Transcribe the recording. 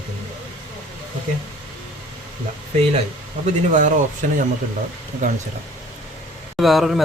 Okay, ഇല്ല, ഫെയിലായി. അപ്പോൾ ഇതിന് വേറെ ഓപ്ഷൻ നമുക്കുണ്ടാവും, ഞാൻ കാണിച്ചു തരാം. വേറൊരു.